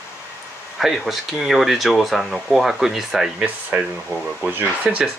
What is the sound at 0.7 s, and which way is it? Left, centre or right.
Speech, centre.